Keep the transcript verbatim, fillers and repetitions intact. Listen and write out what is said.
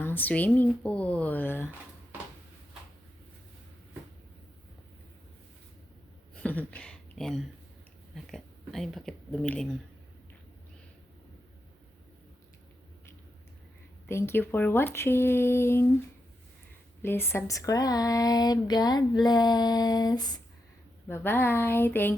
Ang swimming pool. Ayan. Ay, bakit dumilim? Thank you for watching. Please subscribe. God bless. Bye-bye. Thank